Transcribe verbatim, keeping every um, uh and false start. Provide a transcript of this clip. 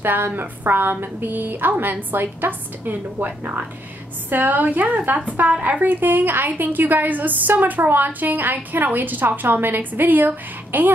Them from the elements like dust and whatnot. So yeah, that's about everything. I thank you guys so much for watching. I cannot wait to talk to y'all in my next video, and